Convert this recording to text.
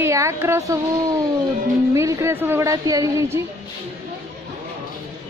ୟାକ୍ର ସବୁ ମିଲ୍କରେ ସବୁ ଏଗୁଡ଼ା ତିଆରି ହେଇଛି।